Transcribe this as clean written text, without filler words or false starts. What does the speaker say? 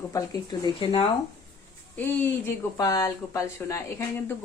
গোপালকে একটু দেখে নাও। এই যে গোপাল, গোপাল সোনা, এখানে কিন্তু।